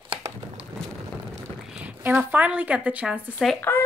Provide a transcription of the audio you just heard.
And I finally get the chance to say I